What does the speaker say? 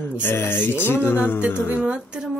忙しいものだって飛び回ってるも。